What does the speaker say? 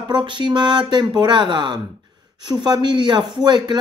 Próxima temporada. Su familia fue